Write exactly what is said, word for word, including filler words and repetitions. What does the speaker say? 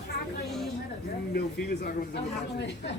Wir haben viele Sachen, die.